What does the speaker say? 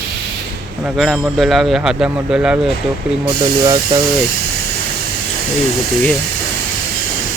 અને ઘણા મોડલ આવે, સાદા મોડલ આવે, ટોકરી મોડલ આવતા હોય, એવું બધું છે.